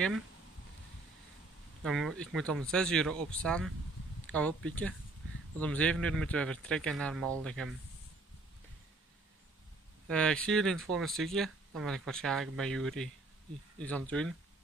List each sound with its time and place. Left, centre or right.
1.8 s speech: centre
10.0 s speech: centre